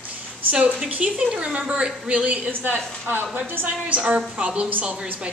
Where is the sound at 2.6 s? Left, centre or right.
Right.